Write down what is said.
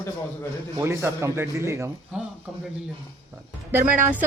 पोलिसात कंप्लेंट दिली का मग? हां, कंप्लेंट दिली. दरम्यान आज.